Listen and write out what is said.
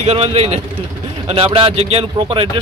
કરવાની રહીને. અને આપણે આ જગ્યાનું પ્રોપર એડ્રેસ.